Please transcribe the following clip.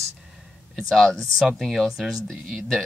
It's something else.